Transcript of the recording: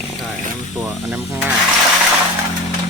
ใช่อันนั้นตัวอันนั้นข้างล่าง